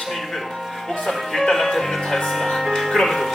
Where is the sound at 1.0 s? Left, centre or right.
Centre.